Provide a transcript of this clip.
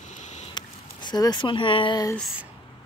So this one has